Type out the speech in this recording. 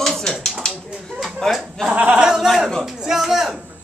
Closer. Tell them! Tell them!